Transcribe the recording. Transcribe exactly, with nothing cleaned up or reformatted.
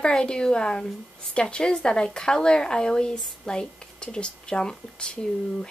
Whenever I do um, sketches that I color, I always like to just jump to